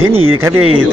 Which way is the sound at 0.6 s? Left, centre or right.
Right.